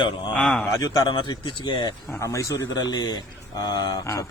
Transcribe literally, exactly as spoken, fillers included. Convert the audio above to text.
ಅವರು. ಹಾ. ರಾಜು ತಾರನಾಥ್ ಇತ್ತೀಚೆಗೆ ಆ ಮೈಸೂರು ಇದರಲ್ಲಿ.